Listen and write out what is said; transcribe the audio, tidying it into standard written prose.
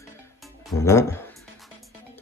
Voilà.